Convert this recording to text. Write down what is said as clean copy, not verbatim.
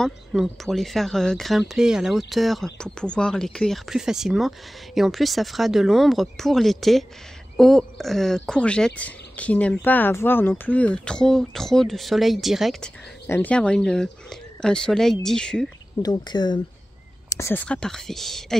Donc pour les faire grimper à la hauteur pour pouvoir les cueillir plus facilement. Et en plus, ça fera de l'ombre pour l'été aux courgettes qui n'aiment pas avoir non plus trop, trop de soleil direct. Elles aiment bien avoir un soleil diffus. Donc ça sera parfait.